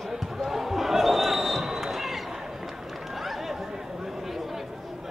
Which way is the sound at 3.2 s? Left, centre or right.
Centre.